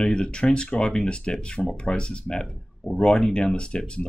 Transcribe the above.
Either transcribing the steps from a process map or writing down the steps in the